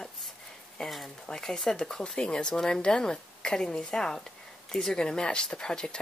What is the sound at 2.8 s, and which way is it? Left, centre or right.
Speech, left.